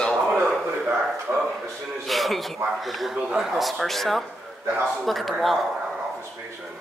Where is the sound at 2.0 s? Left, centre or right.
Centre.